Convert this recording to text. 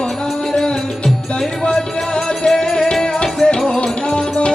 होणार, दैवज्ञाचे असे हो नाम.